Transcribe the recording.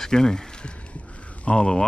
Skinny. All the